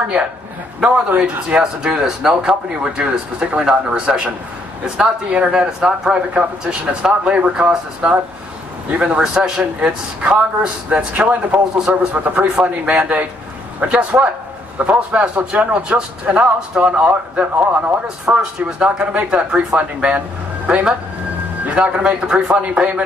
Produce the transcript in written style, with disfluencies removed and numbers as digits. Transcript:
Yet. No other agency has to do this. No company would do this, particularly not in a recession. It's not the internet, it's not private competition, it's not labor costs, it's not even the recession. It's Congress that's killing the Postal Service with the prefunding mandate. But guess what? The Postmaster General just announced that on August 1st he was not going to make that prefunding payment. He's not going to make the prefunding payment.